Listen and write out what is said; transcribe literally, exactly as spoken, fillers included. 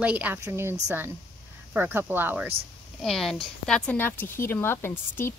Late afternoon sun for a couple hours. And that's enough to heat them up and steep.